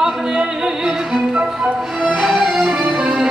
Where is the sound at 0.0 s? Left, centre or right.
Centre.